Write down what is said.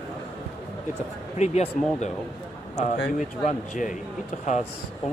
It's a previous model, UH-1J. It has